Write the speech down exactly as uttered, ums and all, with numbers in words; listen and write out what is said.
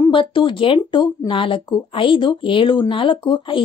ಒಂಬತ್ತು ಎಂಟು ನಾಲ್ಕು ಐದು ಏಳು ನಾಲ್ಕು ಐದು.